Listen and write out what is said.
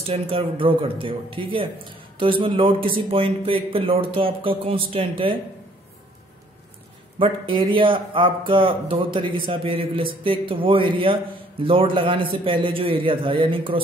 Strain curve draw करते हो, ठीक है। तो इसमें लोड किसी पॉइंट पे एक पे लोड तो आपका कांस्टेंट है, बट एरिया आपका दो तरीके से आप एरिया को ले सकते हैं। एक तो वो एरिया लोड लगाने से पहले जो एरिया था, यानी क्रॉस।